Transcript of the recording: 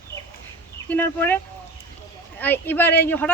কেনার পরে এবারে হঠাৎ।